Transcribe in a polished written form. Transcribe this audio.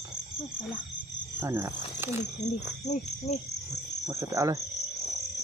ไปละ นั่นแหละ นี่ดินี่นี่นี่ หมดก็ไปเอาเลย